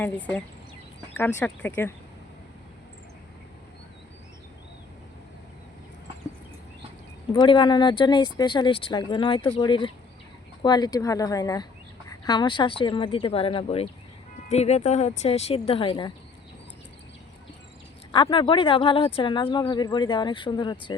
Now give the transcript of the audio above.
দিছে কানসাট থেকে। বড়ি বানানোর জন্য স্পেশালিস্ট লাগবে, নয়তো বড়ির কোয়ালিটি ভালো হয় না। আমার শাশুড়ি আমার দিতে পারে না বড়ি, দিবে তো হচ্ছে সিদ্ধ হয় না। আপনার বড়ি দেওয়া ভালো হচ্ছে না, নাজমা ভাবির বড়ি দেওয়া অনেক সুন্দর হচ্ছে।